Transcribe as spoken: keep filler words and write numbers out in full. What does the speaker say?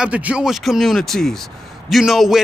The Jewish communities, you know, where